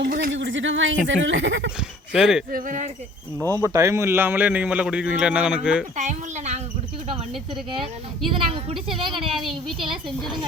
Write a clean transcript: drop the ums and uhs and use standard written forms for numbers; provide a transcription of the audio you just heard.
ரொம்ப கஞ்சி குடிச்சிட்டோமா எங்க தெருவில். சரி. சூப்பரா இருக்கு. நோம்பு டைம் இல்லாமலே நீங்கள் மேலே குடிக்கிறீங்களா, என்ன கணக்கு? டைம் இல்லை, நாங்க குடிச்சுக்கிட்டோம், மன்னிச்சிருக்கேன். இது நாங்க குடிச்சதே கிடையாது, எங்க வீட்டெல்லாம் செஞ்சதும்.